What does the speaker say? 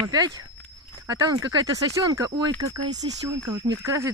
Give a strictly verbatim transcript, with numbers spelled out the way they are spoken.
Опять. А там какая-то сосенка. Ой, какая сосенка. Вот мне как раз.